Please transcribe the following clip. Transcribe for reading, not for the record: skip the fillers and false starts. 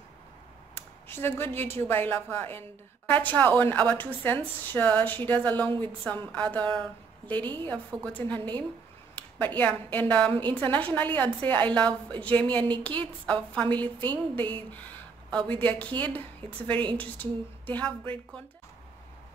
She's a good YouTuber. I love her. And catch her on Our Two Cents. She does along with some other lady. I've forgotten her name. But yeah, and internationally, I'd say I love Jamie and Nikki. It's a family thing. They with their kid. It's very interesting. They have great content.